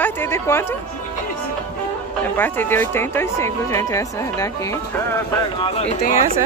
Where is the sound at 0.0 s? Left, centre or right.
Centre.